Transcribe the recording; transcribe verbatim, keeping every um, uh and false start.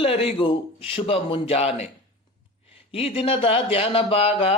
ಎಲ್ಲರಿಗೂ ಶುಭ ಮುಂಜಾನೆ. ಈ ದಿನದ ಧ್ಯಾನ ಭಾಗ.